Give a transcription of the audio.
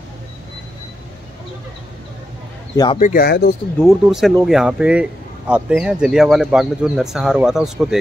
यहाँ पे क्या है दोस्तों, दूर दूर से लोग यहाँ पे आते हैं जलियांवाला बाग में जो नरसंहार हुआ था उसको।